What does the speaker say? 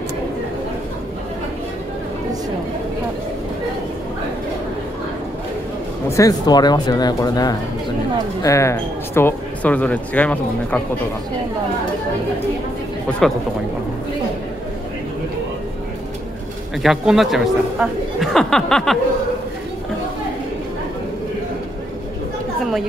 どうしよう。もうセンス問われますよね、これね。本当に。人それぞれ違いますもんね、書くことが。そうなんです。こっちから撮った方がいいかな。逆光になっちゃいました。あ。いつも。